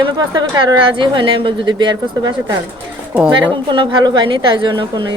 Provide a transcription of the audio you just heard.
প্রেমের প্রস্তাবে কারো রাজি হয় নাই, বা যদি বিয়ের প্রস্তাব আসে তাহলে। ও, বা এরকম কোনো ভালো পাইনি, তাই জন্য কোনো।